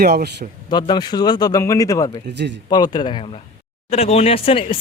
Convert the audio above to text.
জি অবশ্যই। দরদামের সুযোগ আছে, দরদাম করে নিতে পারবে। জি জি। পরবর্তীতে দেখাই আমরা। এটা গরু নিয়ে আসছেন।